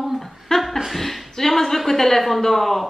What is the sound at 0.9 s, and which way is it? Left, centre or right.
A woman's voice, centre.